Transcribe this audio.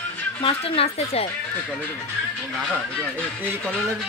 Master নাচতে চায়। এই।